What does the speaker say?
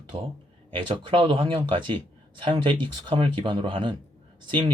부터 애저 클라우드 환경까지 사용자의 익숙함을 기반으로 하는.